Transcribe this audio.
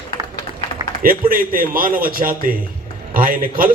ఎప్పుడైతే మానవ జాతి ఆయన.